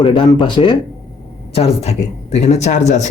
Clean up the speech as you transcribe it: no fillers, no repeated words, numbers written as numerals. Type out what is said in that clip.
ডান পাশে চার্জ থাকে, তো এখানে চার্জ আছে।